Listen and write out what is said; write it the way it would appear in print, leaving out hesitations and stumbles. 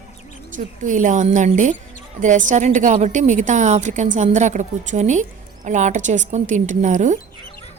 చుట్టూ ఇలా ఉందండి. అది రెస్టారెంట్ కాబట్టి మిగతా ఆఫ్రికన్స్ అందరూ అక్కడ కూర్చొని వాళ్ళు ఆర్డర్ చేసుకొని తింటున్నారు.